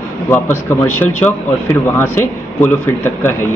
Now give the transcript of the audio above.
वापस कमर्शियल चौक और फिर वहाँ से पोलो फील्ड तक का है।